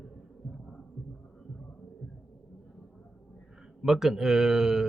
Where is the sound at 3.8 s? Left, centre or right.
Centre.